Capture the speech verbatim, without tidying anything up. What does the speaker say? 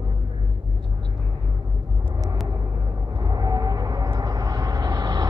(no speech)